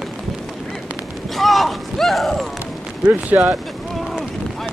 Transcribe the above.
Rip shot.